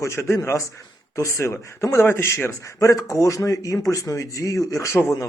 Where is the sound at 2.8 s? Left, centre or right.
Left.